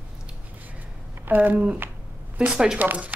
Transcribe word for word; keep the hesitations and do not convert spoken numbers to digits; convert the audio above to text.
Um, this photograph is